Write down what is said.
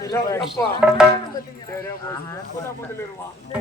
எப்பா? சரியா போச்சு. இப்பதான் முதலிருவான்.